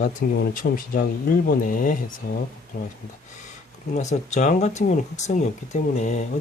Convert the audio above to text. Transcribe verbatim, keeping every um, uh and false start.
같은 경우는 처음 시작이 일 번에 해서 보도록 하겠습니다. 그리고 나서 저항 같은 경우는 극성이 없기 때문에.